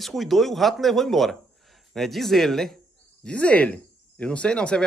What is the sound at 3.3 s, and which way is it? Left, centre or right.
Speech, left.